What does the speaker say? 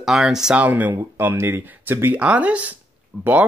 Iron Solomon Nitty. To be honest, bar